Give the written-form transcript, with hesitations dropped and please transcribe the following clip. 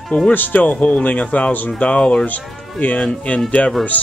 Well, we're still holding $1,000 in Endeavor.